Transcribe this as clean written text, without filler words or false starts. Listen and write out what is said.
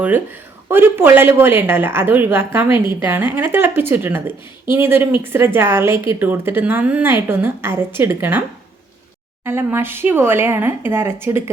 ഒരു പൊള്ളൽ പോലെ ഉണ്ടാവില്ല, അത് ഒഴിവാക്കാൻ വേണ്ടിയിട്ടാണ് അങ്ങനെ തിളപ്പിച്ചുറ്റുന്നത്. ഇനി ഇതൊരു മിക്സർ ജാറിലേക്ക് ഇട്ട് കൊടുത്തിട്ട് നന്നായിട്ടൊന്ന് അരച്ചെടുക്കണം. നല്ല മഷി പോലെയാണ് ഇത് അരച്ചെടുക്കുന്നത്.